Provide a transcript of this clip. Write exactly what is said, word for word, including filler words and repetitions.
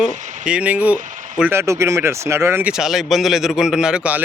Evening ఉల్టా two kilometres నడవడానికి చాలా ఇబ్బందులు ఎదుర్కొంటున్నారు. కాలేజ్.